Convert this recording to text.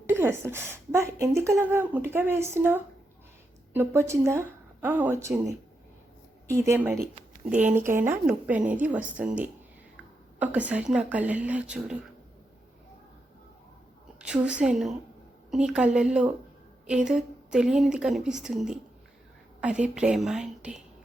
ముట్టిగా వేస్తున్నా. బా, ఎందుకలాగా ముట్టిగా వేస్తున్నావు? నొప్పి వచ్చిందా? వచ్చింది. ఇదే మరి, దేనికైనా నొప్పి అనేది వస్తుంది. ఒకసారి నా కళ్ళల్లో చూడు. చూశాను, నీ కళ్ళల్లో ఏదో తెలియనిది కనిపిస్తుంది. అదే ప్రేమ అంటే.